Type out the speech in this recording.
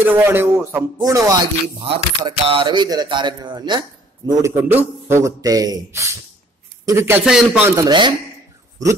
ನಿರ್ವಹಣೆಯು ಸಂಪೂರ್ಣವಾಗಿ ಭಾರತ ಸರ್ಕಾರವೇ ಇದರ ಕಾರ್ಯನಿರ್ವಹಣೆ ನೋಡಿಕೊಂಡು ಹೋಗುತ್ತೆ. ಇದು ಕೆಲಸ ಏನಪ್ಪಾ ಅಂತಂದ್ರೆ,